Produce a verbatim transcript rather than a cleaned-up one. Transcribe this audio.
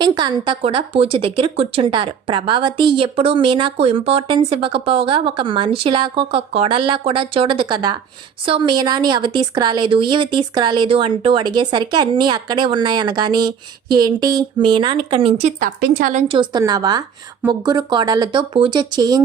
ఇంకా అంతా కూడా పూజ దగ్గర కూర్చుంటారు. ప్రభావతి ఎప్పుడూ మీనాకు ఇంపార్టెన్స్ ఇవ్వకపోగా ఒక మనిషిలాగా ఒక కోడల్లా కూడా చూడదు కదా. సో మీనాని అవి తీసుకురాలేదు, ఇవి తీసుకురాలేదు అంటూ అడిగేసరికి అన్నీ అక్కడే ఉన్నాయి అనగానే, ఏంటి మీనాని ఇక్కడి నుంచి తప్పించాలని చూస్తున్నావా? ముగ్గురు కోడళ్ళతో పూజ చేయించ.